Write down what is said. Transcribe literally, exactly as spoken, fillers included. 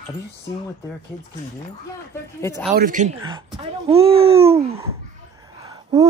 Have you seen what their kids can do? Yeah, their kids are It's out of control. I don't Woo!